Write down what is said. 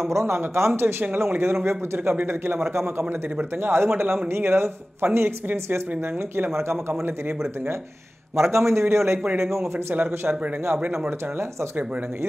நம்புறோம். நாங்கள் காமிச்ச விஷயங்கள் உங்களுக்கு எது ரொம்பவே பிடிச்சிருக்கு அப்படின்றது கீழே மறக்காம கமெண்ட்ல தெரியப்படுத்துங்க. அது மட்டும் இல்லாமல் நீங்கள் ஏதாவது funny experience face பண்ணியிருந்தாங்கன்னு கீழே மறக்காம கமெண்ட்ல தெரியப்படுத்துங்க. மறக்காம இந்த வீடியோ லைக் பண்ணிடுங்க, உங்க ஃப்ரெண்ட்ஸ் எல்லாருக்கும் ஷேர் பண்ணிடுங்க, அப்படியே நம்மளோட சேனலை சப்ஸ்கிரைப் பண்ணிடுங்க.